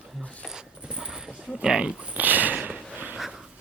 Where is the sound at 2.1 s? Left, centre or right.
Right.